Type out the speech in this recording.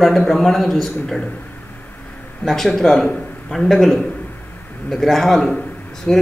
అంటే బ్రహ్మాండంగా చూసుకుంటాడు. నక్షత్రాలు, పండగలు, గ్రహాలు, సూర్య.